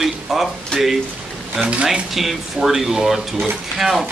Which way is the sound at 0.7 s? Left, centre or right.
Centre.